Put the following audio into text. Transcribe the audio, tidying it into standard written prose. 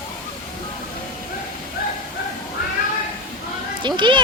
Chinky.